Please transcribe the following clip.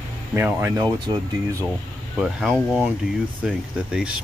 Now, I know it's a diesel, but how long do you think that they